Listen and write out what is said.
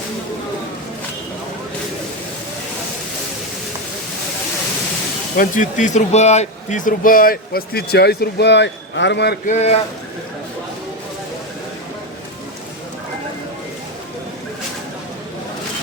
25, 30 रुपये, 30 रुपये, 35, 40 रुपये, आर मार्क.